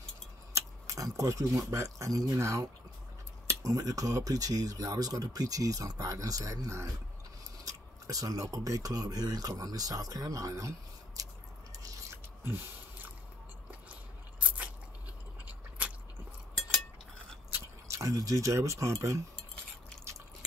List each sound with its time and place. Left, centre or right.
0.5 s speech: right
12.4 s a sound: right
17.8 s speech: right